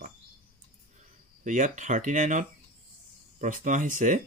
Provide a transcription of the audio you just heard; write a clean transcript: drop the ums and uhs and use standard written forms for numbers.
ইয়াত 39ত প্ৰশ্ন আহিছে।